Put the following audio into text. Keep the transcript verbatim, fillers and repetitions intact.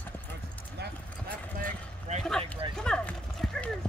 Left, left leg, right Come on, leg, right come on, Checkers.